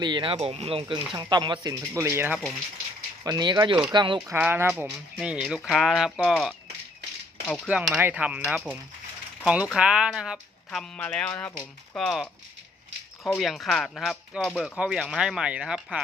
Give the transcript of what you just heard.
รีนะครับผมลงกลึงช่างต้อมวัดสินเพชรบุรีนะครับผม วันนี้ก็อยู่เครื่องลูกค้านะครับผมนี่ลูกค้านะครับก็ เอาเครื่องมาให้ทำนะครับผม ของลูกค้านะครับทำมาแล้วนะครับผมก็ ข้อเหวี่ยงขาดนะครับ ก็เบิกข้อเหวี่ยงมาให้ใหม่นะครับผ่า